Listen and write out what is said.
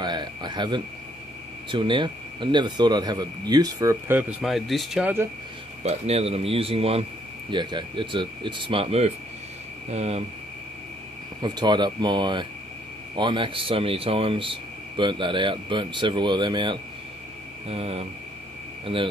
I haven't till now. I never thought I'd have a use for a purpose-made discharger, but now that I'm using one, yeah, okay, it's a smart move. I've tied up my iMAX so many times, burnt that out, burnt several of them out, and then